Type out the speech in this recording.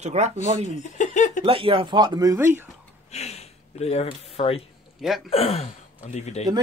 Autograph. We might even let you have part of the movie. You have it for free. Yep. On DVD.